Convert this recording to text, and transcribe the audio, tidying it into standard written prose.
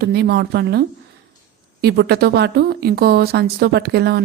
మామిడి పండ్లు. ఈ బుట్టతో పాటు ఇంకో సంచితో పట్టుకెళ్ళాం.